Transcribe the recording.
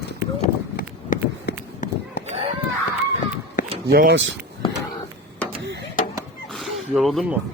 Yavaş. Yoruldun mu?